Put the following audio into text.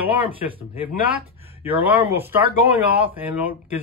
Alarm system. If not, your alarm will start going off, and because